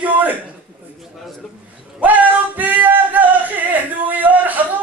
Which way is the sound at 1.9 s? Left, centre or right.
Right.